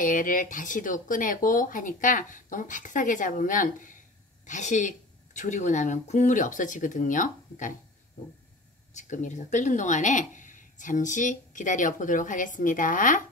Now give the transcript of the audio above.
얘를 다시도 꺼내고 하니까 너무 바뜻하게 잡으면 다시 졸이고 나면 국물이 없어지거든요. 그러니까 지금 이래서 끓는 동안에 잠시 기다려 보도록 하겠습니다.